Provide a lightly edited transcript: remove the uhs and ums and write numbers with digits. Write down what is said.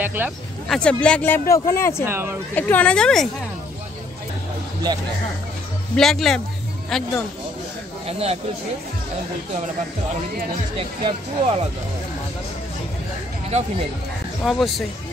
Black lab. আচ্ছা, black ল্যাবটা ওখানে আছে, একটু আনা যাবে? Black lab, black lab একদম। একদম অ্যাপেল ফেস, একদম বলতে হবে না, বাচ্চার কোয়ালিটি, বোন স্ট্রাকচার পুরো আলাদা। এটাও ফিমেল। অবশ্যই।